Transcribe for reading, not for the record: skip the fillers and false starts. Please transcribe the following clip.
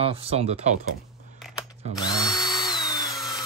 送的套筒，这样把它。